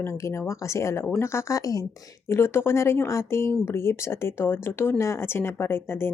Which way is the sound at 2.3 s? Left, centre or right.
Left.